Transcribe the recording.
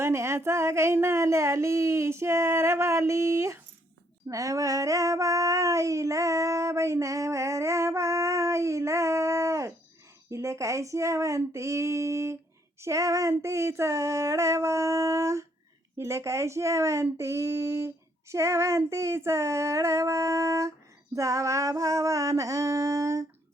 सोन्याचा गैना ल्याली शेरवाली. नवऱ्या बाईला बाई, नवऱ्या बाईला इले काय शेवंती शेवंती चढवा, इले काय शेवंती शेवंती चढवा, जावा भावानं.